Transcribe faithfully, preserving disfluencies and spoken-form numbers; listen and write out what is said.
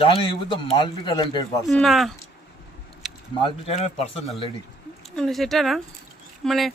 জানি you the multi talented person. না। Multi talented person না, লেডি। মানে সেটা না, মানে।